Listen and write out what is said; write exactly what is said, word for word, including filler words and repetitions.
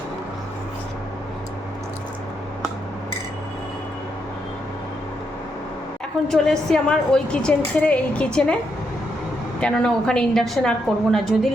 এখন চলে এসেছি আমার ওই কিচেন ছেড়ে এই কিচেনে, কেননা ওখানে ইন্ডাকশান আর করবো না। যদি।